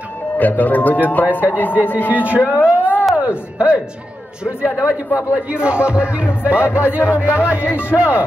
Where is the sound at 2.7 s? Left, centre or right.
Right.